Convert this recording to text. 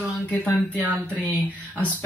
Anche tanti altri aspetti.